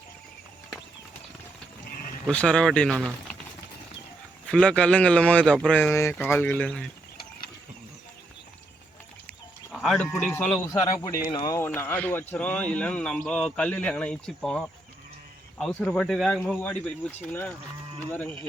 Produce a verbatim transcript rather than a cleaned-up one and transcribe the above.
உஷாராக ஓட்டினோண்ணா. ஃபுல்லாக கல்லுங்கல்லமாக இருக்குது. அப்புறம் எதுவுமே கால் கல்லு. ஆடு பிடிக்க சொல்ல உஷாராக பிடிக்கணும். ஒன்று ஆடு வச்சிரும், இல்லைன்னு நம்ம கல்லில் எங்கன்னா இச்சிப்போம். அவசரப்பட்டு வேகமாக ஓடி போய் பிடிச்சிங்கன்னா இது பாருங்க.